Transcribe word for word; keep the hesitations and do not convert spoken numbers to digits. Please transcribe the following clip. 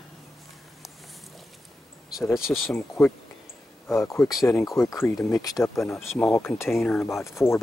So that's just some quick, uh, quick setting Quikrete mixed up in a small container in about four.